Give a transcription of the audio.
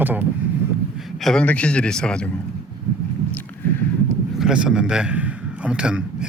저도 해병대 기질이 있어가지고 그랬었는데 아무튼.